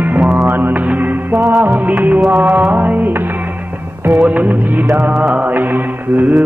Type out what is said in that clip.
มันสร้างดีไว้ ผลที่ได้ คือ